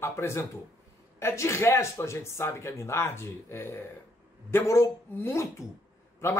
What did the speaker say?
Apresentou. De resto, a gente sabe que a Minardi demorou muito para